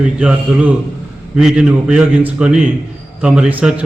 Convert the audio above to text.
విద్యార్థులు వీటిని ఉపయోగించుకొని తమ రీసెర్చ్.